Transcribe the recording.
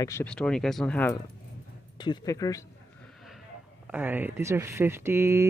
Flagship store and you guys don't have toothpickers. All right, these are 50.